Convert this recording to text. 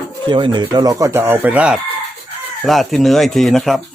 เคี่ยวให้หนืดแล้วเราก็จะเอาไปราดที่เนื้ออีกทีนะครับ